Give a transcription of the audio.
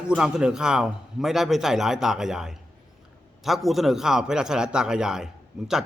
กูนำเสนอข่าวไม่ได้ไปใส่ร้ายตากระยาย ถ้ากูเสนอข่าวไปใส่ร้ายตากระยายมึงจัด